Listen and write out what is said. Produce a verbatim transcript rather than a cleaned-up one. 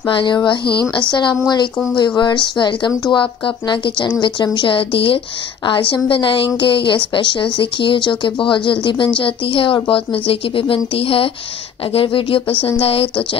रहीम। अस्सलामुअलैकुम viewers, welcome to आपका अपना किचन विद रमशा अदील। आज हम बनाएंगे ये स्पेशल सी खीर जो कि बहुत जल्दी बन जाती है और बहुत मज़े की भी बनती है। अगर वीडियो पसंद आए तो।